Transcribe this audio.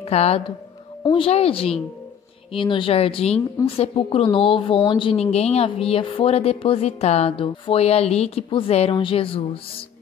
Um jardim, e no jardim um sepulcro novo onde ninguém havia fora depositado. Foi ali que puseram Jesus.